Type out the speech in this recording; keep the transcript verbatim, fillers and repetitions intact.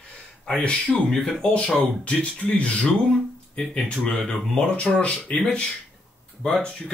I assume you can also digitally zoom in, into the, the monitor's image, but you can.